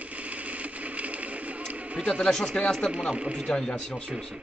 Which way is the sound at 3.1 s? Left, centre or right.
Right.